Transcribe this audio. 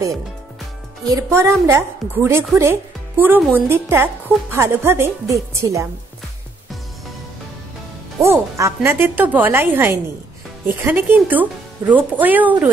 এরপর আমরা ঘুরে ঘুরে পুরো মন্দিরটা খুব ভালোভাবে দেখছিলাম। ও, আপনাদের তো বলাই হয়নি, এখানে কিন্তু রোপওয়েও।